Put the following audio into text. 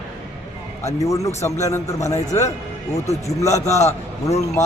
आणि निवडणूक संपल्यानंतर म्हणायचं, वो तो जुमला था म्हणून.